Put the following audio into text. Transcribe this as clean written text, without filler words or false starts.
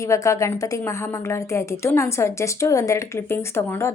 ಇವಾಗ ಗಣಪತಿಗೆ ಮಹಾಮಂಗಳಾರತಿ ಆಯ್ತಿತ್ತು. ನಾನು ಜಸ್ಟು ಒಂದೆರಡು ಕ್ಲಿಪ್ಪಿಂಗ್ಸ್ ತೊಗೊಂಡು.